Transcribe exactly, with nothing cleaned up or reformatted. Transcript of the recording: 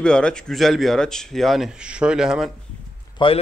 Bir araç, güzel bir araç. Yani şöyle hemen paylaş.